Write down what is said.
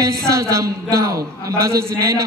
Pesa za mgao ambazo zinaenda.